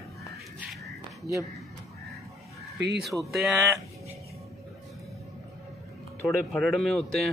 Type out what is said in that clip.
ये पीस होते हैं, थोड़े फड़ड़ में होते हैं।